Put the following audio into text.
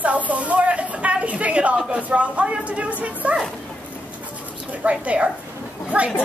Cell phone, Laura, if anything at all goes wrong, all you have to do is hit send. Put it right there. Great.